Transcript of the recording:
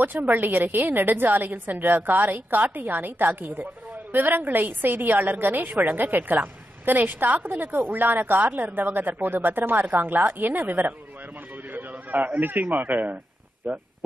போச்சம்பள்ளி அருகே நெடுஞ்சாலையில் சென்ற காரை காட்டு யானை தாக்கியது. விவரங்களை செய்தியாளர் கணேஷ் வழங்க கேட்கலாம். கணேஷ், தாக்குதலுக்கு உள்ளான கார்ல இருந்தவங்க தற்போது பத்திரமா இருக்காங்களா? என்ன விவரம்? நிச்சயமாக.